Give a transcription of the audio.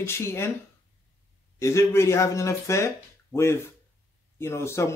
Cheating? Is it really having an affair with, you know, someone?